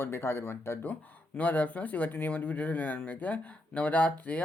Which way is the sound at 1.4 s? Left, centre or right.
Left.